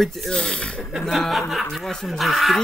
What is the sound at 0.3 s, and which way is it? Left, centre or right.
Speech, centre.